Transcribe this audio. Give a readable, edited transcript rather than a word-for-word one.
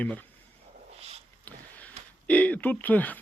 І тут.